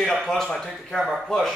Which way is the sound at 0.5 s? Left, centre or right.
Centre.